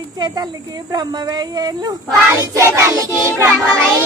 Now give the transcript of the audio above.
ఇచ్చే తల్లికి బ్రహ్మవయ్యేళ్ళు. పాలిచ్చే తల్లికి బ్రహ్మవై.